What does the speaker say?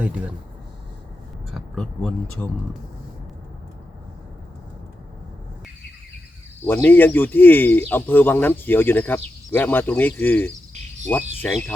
เดือน ขับรถวนชม วันนี้ยังอยู่ที่อำเภอวังน้ำเขียวอยู่นะครับ แวะมาตรงนี้คือ วัดแสงธรรม